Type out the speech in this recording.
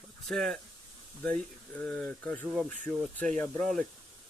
Це кажу вам, що це я брали.